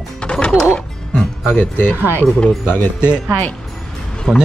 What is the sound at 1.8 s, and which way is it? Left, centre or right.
Speech, left.